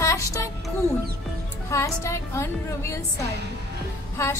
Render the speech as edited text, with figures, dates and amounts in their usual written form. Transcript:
Hashtag cool, hashtag unrevealed side.